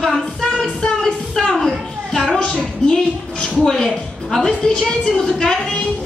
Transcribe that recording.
Вам самых-самых-самых хороших дней в школе. А вы встречаете музыкальный.